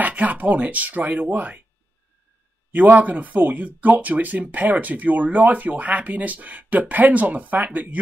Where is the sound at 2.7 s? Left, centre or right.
Right.